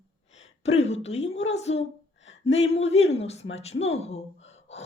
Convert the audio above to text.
Приготуємо разом неймовірно смачного.